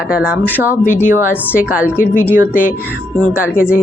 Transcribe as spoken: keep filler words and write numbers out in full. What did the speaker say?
কাটালাম, সব ভিডিও আসছে কালকের ভিডিওতে। কালকে যে।